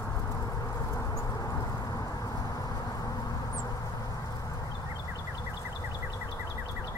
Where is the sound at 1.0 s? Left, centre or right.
Left.